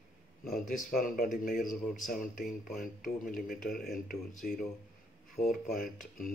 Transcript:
Now this foreign body measures about 17.2 millimeter into 4.9.